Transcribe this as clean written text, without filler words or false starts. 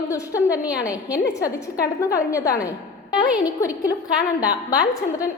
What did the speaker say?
ദുഷ്ടൻ തന്നെയാണ്. എന്നെ ചതിച്ച് കടന്നു കളഞ്ഞതാണ്. അയാളെ എനിക്കൊരിക്കലും കാണണ്ട. ബാലചന്ദ്രൻ.